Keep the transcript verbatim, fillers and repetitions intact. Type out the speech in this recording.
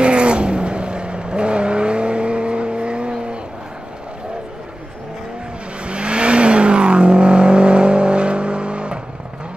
(no speech)